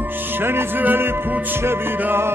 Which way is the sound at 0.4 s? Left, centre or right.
Right.